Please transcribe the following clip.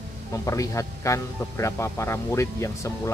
Memperlihatkan beberapa para murid yang semula